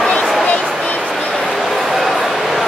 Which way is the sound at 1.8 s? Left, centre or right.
Centre.